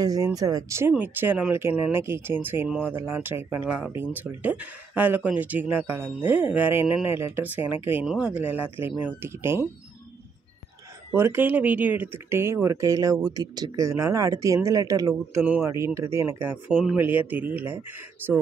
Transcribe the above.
ரெசின்ஸை வச்சு மிச்சம் நம்மளுக்கு என்னென்ன கீ செயின்ஸ் வேணுமோ அதெல்லாம் ட்ரை பண்ணலாம் அப்படின்னு சொல்லிட்டு அதில் கொஞ்சம் ஜிக்னா கலந்து வேறு என்னென்ன லெட்டர்ஸ் எனக்கு வேணுமோ அதில் எல்லாத்துலேயுமே ஊற்றிக்கிட்டேன். ஒரு கையில் வீடியோ எடுத்துக்கிட்டே ஒரு கையில் ஊற்றிட்டு இருக்கிறதுனால அடுத்து எந்த லெட்டரில் ஊற்றணும் அப்படின்றது எனக்கு ஃபோன் வழியாக தெரியல. ஸோ.